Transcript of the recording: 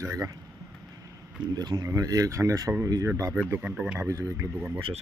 জায়গা। দেখুন এখানে সব এই যে ডাবের দোকান টোকান হাবি যাবে, এগুলো দোকান বসেছে।